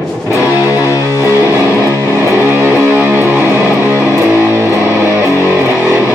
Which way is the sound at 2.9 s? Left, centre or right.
Right.